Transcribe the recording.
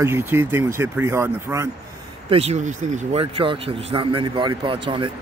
As you can see, the thing was hit pretty hard in the front. Basically, this thing is a work truck, so there's not many body parts on it.